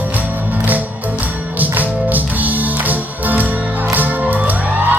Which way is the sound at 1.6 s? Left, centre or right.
Right.